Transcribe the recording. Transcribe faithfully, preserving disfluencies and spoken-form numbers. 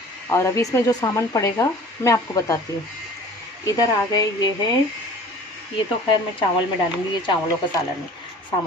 और अभी इसमें जो सामान पड़ेगा मैं आपको बताती हूँ। इधर आ गए, ये है, ये तो खैर मैं चावल में डालूंगी, ये चावलों का सालन है। सामान।